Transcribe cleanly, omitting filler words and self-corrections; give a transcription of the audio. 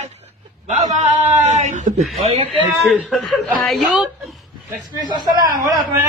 Bye-bye! O, ingat kayo. Hayop! Next Christmas na lang. Wala, try.